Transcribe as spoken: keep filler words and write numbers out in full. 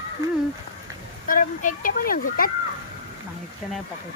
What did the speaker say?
हम्म. तर एकटे पण येऊ शकतात. नाही, एकटे नाही पकडू.